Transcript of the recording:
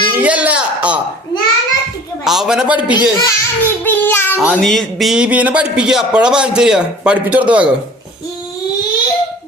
നീയല്ല, ആ അവനെ പഠിപ്പിക്കേ. ആ നീ ബീബീനെ പഠിപ്പിക്കുക, അപ്പഴാ വാങ്ങിച്ചരിയാ. പഠിപ്പിച്ചെടുത്ത ഭാഗം.